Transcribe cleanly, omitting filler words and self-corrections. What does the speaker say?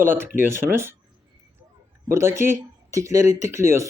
Tıklıyorsunuz. Buradaki tikleri tıklıyorsunuz.